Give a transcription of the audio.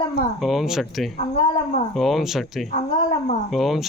Om Shakti. Angalamma. Om Shakti. Angalamma. Om.